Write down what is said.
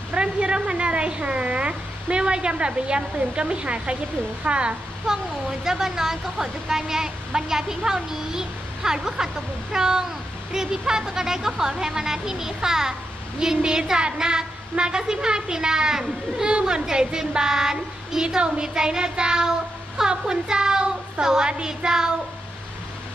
รำพีรำพันอะไรหา ไม่ว่ายามหลับหรือยามตื่นก็ไม่หายคลายคิดถึงค่ะ พวกหนูเจ้าบ้านน้อยก็ขอจบการบรรยายเพียงเท่านี้ หากว่าขาดตกบกพร่อง หรือผิดพลาดประการใดก็ขออภัยมา ณ ที่นี้ค่ะ ยินดีจ๊าดนัก มากระซิบฮักตี้น่าน หื้อม่วนใจ๋จื้นบาน มีโจคมีชัยเน่อเจ้า ขอบคุณเจ้า สวัสดีเจ้า